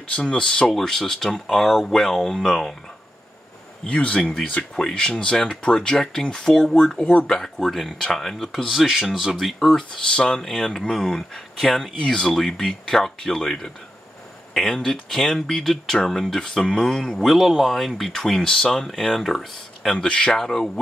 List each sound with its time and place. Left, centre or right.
0.1 s speech: centre
3.8 s speech: centre
17.2 s speech: centre
19.9 s speech: centre
20.3 s speech: centre